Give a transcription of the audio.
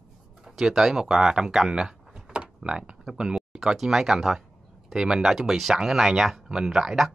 Chưa tới 100 cành nữa. Đấy, lúc mình mua có chín mấy cành thôi. Thì mình đã chuẩn bị sẵn cái này nha, mình rải đất.